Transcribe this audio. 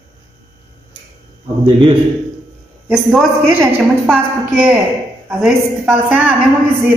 Olha que delícia. Esse doce aqui, gente, é muito fácil, porque às vezes você fala assim, ah, vem uma visita.